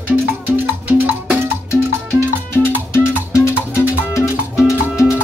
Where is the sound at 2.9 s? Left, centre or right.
Left.